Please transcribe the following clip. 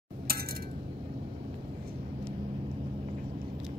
(no speech)